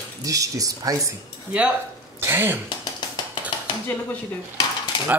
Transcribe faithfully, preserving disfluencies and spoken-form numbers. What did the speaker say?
This shit is spicy. Yep. Damn. M J, look what you did. I